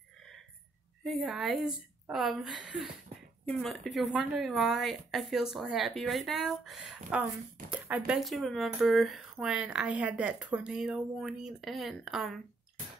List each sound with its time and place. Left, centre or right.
1.0 s speech: centre